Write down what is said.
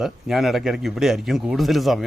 ഞാൻ ഇടയ്ക്കിടയ്ക്ക് ഇവിടെ ആയിരിക്കും കൂടുതൽ സമയം.